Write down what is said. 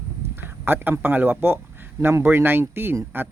At ang pangalawa po, number 19 at